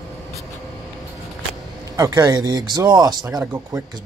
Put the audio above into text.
Okay, the exhaust. I got to go quick because